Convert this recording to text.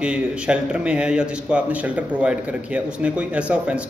Shelter में है या जिसको आपने शेल्टर प्रोवाइड कर रखी है उसने कोई ऐसा ऑफेंस।